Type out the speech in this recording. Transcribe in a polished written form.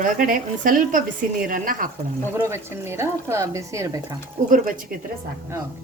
ಒಳಗಡೆ ಒಂದು ಸ್ವಲ್ಪ ಬಿಸಿ ನೀರನ್ನು ಹಾಕೊಳ್ಳೋಣ. ಉಗುರು ಬೆಚ್ಚಿನ ನೀರಾ ಅಥವಾ ಬಿಸಿ ಇರಬೇಕಾ? ಉಗುರು ಬೆಚ್ಚಗಿದ್ರೆ ಸಾಕು.